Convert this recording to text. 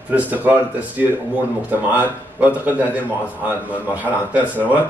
في الاستقرار لتسيير أمور المجتمعات، ولا تقل هذه المرحلة عن 3 سنوات.